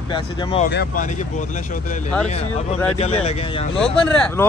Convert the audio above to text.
पैसे जमा हो गए हैं, पानी की बोतलें शोतलें ले ली हैं, अब हम निकलने लगे हैं यहाँ से। व्लॉग बन रहा है।